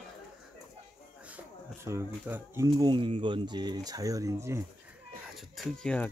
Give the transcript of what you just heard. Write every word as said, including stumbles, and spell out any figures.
그래서 여기가 인공인 건지 자연인지 아주 특이하게.